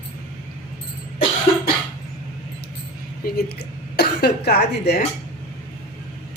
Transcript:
ಈಗ ಇದು ಕಾದಿದೆ.